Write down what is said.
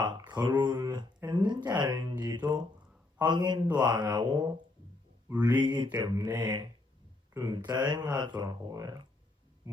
결혼했는지 아닌지도 확인도 안 하고 올리기 때문에 좀 짜증나더라고요.